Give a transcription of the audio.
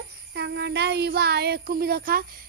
ഞങ്ങളുടെ ഈ വാഴക്കും ഇതൊക്കെ.